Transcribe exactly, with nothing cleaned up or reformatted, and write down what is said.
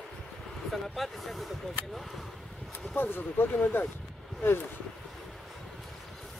Ξαναπάτησε το το κόκκινο. Το πάτησα το κόκκινο, εντάξει. Έσβησε.